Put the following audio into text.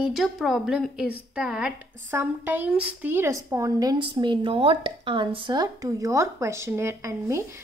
Major problem is that sometimes the respondents may not answer to your questionnaire and may